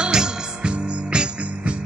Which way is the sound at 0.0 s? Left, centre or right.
Right.